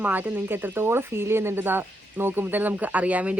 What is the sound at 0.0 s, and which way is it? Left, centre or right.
Speech, centre.